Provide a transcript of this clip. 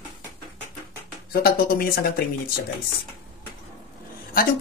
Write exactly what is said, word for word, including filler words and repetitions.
So, tag two minutes hanggang three minutes siya, guys. At yung